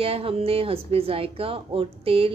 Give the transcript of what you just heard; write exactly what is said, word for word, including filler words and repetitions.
हमने हस्ब ज़ायका और तेल।